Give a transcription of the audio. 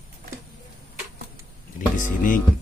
Jadi di sini.